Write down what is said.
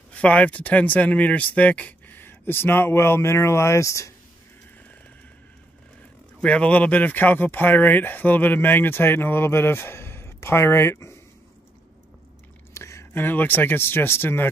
5 to 10 centimeters thick. It's not well mineralized. We have a little bit of chalcopyrite, a little bit of magnetite, and a little bit of pyrite. And it looks like it's just in the